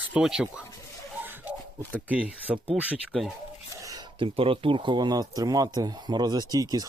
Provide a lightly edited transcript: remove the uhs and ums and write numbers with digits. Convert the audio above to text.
Листочок отакий з опушечкою. Температурку вона тримати, морозостійкість.